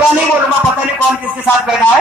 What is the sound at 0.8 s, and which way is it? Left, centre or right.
Speech, centre.